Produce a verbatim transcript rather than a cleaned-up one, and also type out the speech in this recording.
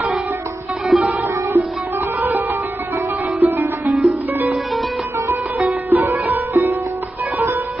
(no speech)